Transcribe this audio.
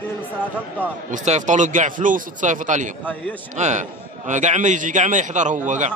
وتصيفطوا لك كاع فلوس وتصيفط عليهم. كاع ما يجي، كاع ما يحضر هو كاع.